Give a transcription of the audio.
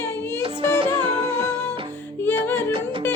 ఈశ్వరా, ఎవరుంటే.